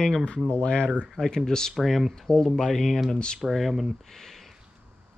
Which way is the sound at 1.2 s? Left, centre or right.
Centre.